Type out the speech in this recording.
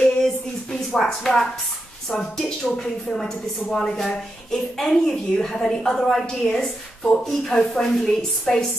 Is these beeswax wraps. So I've ditched all clingfilm, I did this a while ago. If any of you have any other ideas for eco-friendly space